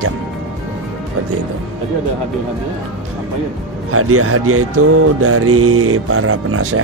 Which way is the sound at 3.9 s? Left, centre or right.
Right.